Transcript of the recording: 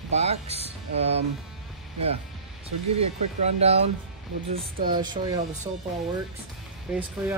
Box. Yeah, so we'll give you a quick rundown. We'll just show you how the Sopel works. Basically,